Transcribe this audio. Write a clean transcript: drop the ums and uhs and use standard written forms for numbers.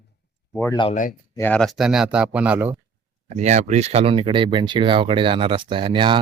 Board लावलाय. या रस्त्याने आता आपण आलो आणि या ब्रिज खालून इकडे बेंडशीळ गावाकडे जाणार रस्ता आहे आणि या.